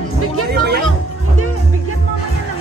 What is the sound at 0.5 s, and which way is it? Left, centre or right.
Music, right.